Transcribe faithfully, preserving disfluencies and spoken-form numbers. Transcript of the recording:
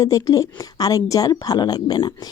দেখলে আরেক যার ভালো লাগবে না।